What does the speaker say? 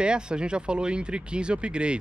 Peça, a gente já falou entre 15 upgrades.